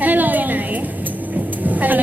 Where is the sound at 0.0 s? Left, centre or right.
Right.